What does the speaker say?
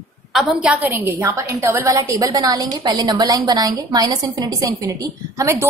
अब हम क्या करेंगे, यहाँ पर इंटरवल वाला टेबल बना लेंगे, पहले नंबर लाइन बनाएंगे, माइनस इन्फिनिटी से इन्फिनिटी। हमें दो